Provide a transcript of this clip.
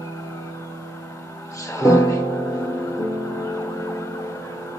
Suomi.